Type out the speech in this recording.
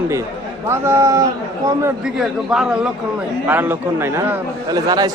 বাজার কমের দিকে, বাড়ার লক্ষণ নাই। বাড়ার লক্ষণ নাই না? তাহলে যারা।